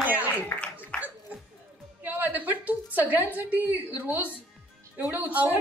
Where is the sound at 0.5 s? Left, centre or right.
Left.